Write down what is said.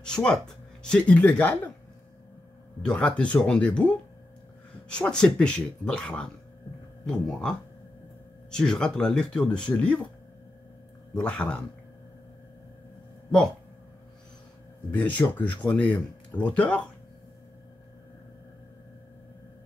Soit c'est illégal de rater ce rendez-vous, soit c'est péché, d leḥram. Pour moi, hein, si je rate la lecture de ce livre, d leḥram. Bon, bien sûr que je connais l'auteur.